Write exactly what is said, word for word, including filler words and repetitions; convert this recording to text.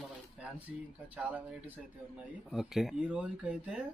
మనకి ఫ్యాన్సీ ఇంకా చాలా వెరైటీస్ అయితే ఉన్నాయి. ఓకే. ఈ రోజుకైతే.